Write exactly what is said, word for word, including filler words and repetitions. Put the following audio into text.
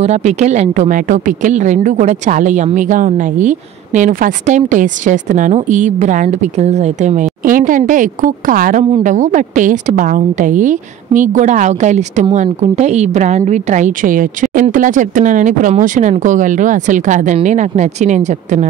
Pickle and tomato pickle రెండు కూడా చాలా యమ్మీగా ఉన్నాయి. నేను first time taste చేస్తున్నాను ఈ బ్రాండ్ పికిల్స్ అయితే. ఏంటంటే ఎక్కువ కారం ఉండవు, బట్ టేస్ట్ బాగుంటాయి. మీకు కూడా ఆవకాయలు ఇష్టము అనుకుంటే ఈ బ్రాండ్వి ట్రై చేయొచ్చు. ఎంతలా చెప్తున్నానని ప్రమోషన్ అనుకోగలరు, అసలు కాదండి, నాకు నచ్చి నేను చెప్తున్నాను.